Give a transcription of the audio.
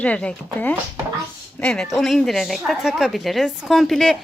De, evet, onu indirerek de takabiliriz. Komple.